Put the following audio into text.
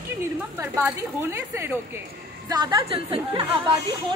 की निर्मम बर्बादी होने से रोके, ज्यादा जनसंख्या आबादी।